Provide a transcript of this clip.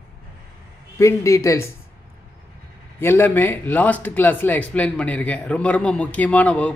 பின் details எல்லாமே last கிளாஸில் explain பண்ணியிருக்கேன். ரொம்ப ரொம்ப முக்கியமான வகுப்பு.